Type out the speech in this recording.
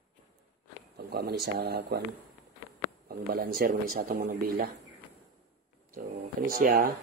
Pangkuan man ni sa kuan, pang balancer man ni sa atong manubila. So kani siya.